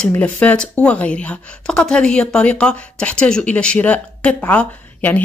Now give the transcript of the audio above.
الملفات وغيرها. فقط هذه هي الطريقة، تحتاج إلى شراء قطعة، يعني.